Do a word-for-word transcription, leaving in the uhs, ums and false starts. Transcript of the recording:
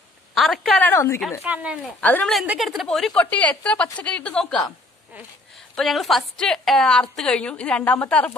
അറക്കാനാണ് വന്നിരിക്കുന്നത്. അത് നമ്മൾ എന്തൊക്കെ എടുത്തിട്ട് ഒരു കൊട്ടിയിൽ എത്ര പച്ചക്കറി ഇട്ട് നോക്കാം. അപ്പൊ ഞങ്ങൾ ഫസ്റ്റ് അറുത്ത് കഴിഞ്ഞു. ഇത് രണ്ടാമത്തെ അറപ്പ്.